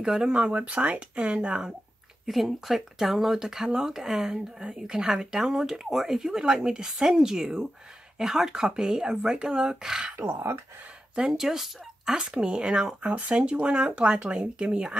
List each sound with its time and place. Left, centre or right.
0.0 s speech: centre
0.5 s speech: right
2.2 s speech: centre
10.1 s speech: right
11.1 s speech: centre